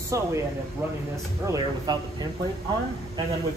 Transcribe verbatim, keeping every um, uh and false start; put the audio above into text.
So we ended up running this earlier without the pin plate on, and then we